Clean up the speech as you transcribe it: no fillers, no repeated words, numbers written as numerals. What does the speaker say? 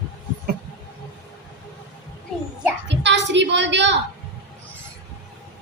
कितना श्री बोल दियो।